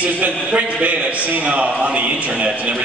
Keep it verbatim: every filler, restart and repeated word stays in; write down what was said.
There's been great debate I've seen uh, on the internet and everything.